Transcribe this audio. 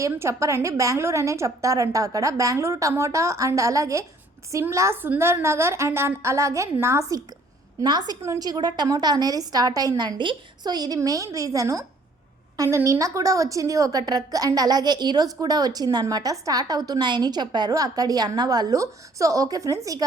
ఏం చెప్పరండి, బెంగళూరు అనే చెప్తారంట అక్కడ. బెంగళూరు టమోటా అండ్ అలాగే సిమ్లా, సుందర్ నగర్ అండ్ అలాగే నాసిక్ నుంచి కూడా టమోటా అనేది స్టార్ట్ అయిందండి. సో ఇది main reason. And నిన్న కూడా వచ్చింది ఒక ట్రక్, అండ్ అలాగే ఈరోజు కూడా వచ్చిందనమాట. స్టార్ట్ అవుతున్నాయని చెప్పారు అక్కడి అన్న వాళ్ళు. So okay friends, ఇక.